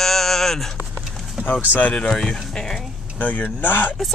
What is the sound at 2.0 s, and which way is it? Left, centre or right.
Speech, centre.